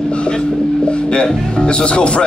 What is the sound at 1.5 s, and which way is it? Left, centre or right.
Speech, left.